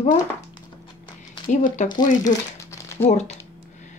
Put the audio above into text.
Два. И вот такой идет ворт.